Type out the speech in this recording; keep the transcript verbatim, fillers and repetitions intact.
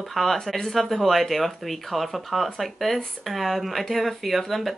Palettes. I just love the whole idea of the wee colourful palettes like this. Um, I do have a few of them, but